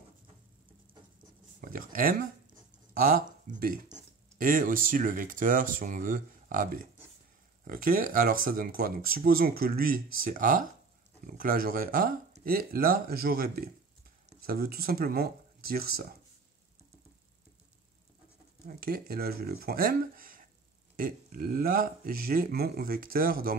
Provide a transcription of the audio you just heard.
On va dire M, A, B. Et aussi le vecteur, si on veut, AB. Ok, alors ça donne quoi? Donc supposons que lui, c'est A. Donc là, j'aurai A, et là, j'aurai B. Ça veut tout simplement dire ça. Ok, et là, j'ai le point M. Et là, j'ai mon vecteur dans